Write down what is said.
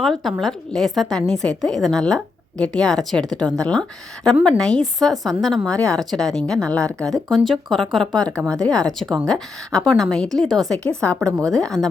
1/4 tumbler லேசாக தண்ணி சேர்த்து இதை நல்லா கெட்டியாக அரைச்சி எடுத்துகிட்டு வந்துடலாம். ரொம்ப நைஸாக சந்தனம் மாதிரி அரைச்சிடாதீங்க, நல்லா இருக்காது. கொஞ்சம் கொரகொரப்பாக இருக்க மாதிரி அரைச்சிக்கோங்க. அப்போ நம்ம இட்லி தோசைக்கு சாப்பிடும்போது அந்த